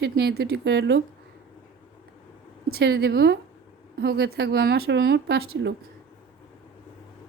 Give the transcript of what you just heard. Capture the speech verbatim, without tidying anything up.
নিয়ে দুটি করে লুপ ছেড়ে দেব। হুকে থাকবে আমার সর্বমোট পাঁচটি লুপ।